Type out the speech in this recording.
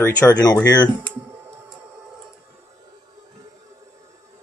Charging over here.